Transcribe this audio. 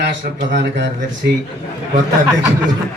రాష్ట్ర ప్రధాన కార్యదర్శి, కొత్త అధ్యక్షుడు.